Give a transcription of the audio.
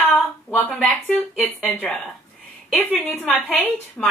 Y'all, welcome back to It's Andretta. If you're new to my page, my